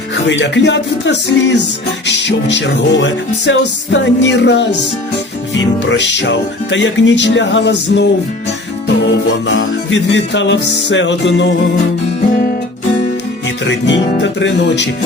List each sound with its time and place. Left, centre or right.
0.3 s music: left
9.5 s music: left
13.7 s music: left